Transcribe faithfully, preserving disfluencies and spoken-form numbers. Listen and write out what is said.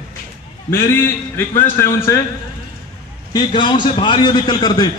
मेरी रिक्वेस्ट है उनसे कि ग्राउंड से बाहर ये व्हीकल कर दें।